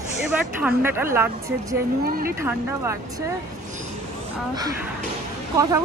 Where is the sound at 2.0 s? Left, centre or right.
Right.